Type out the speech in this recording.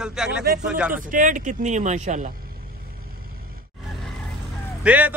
चलते अगले खूबसूरत जानवर। स्टेट कितनी है माशाल्लाह। दे।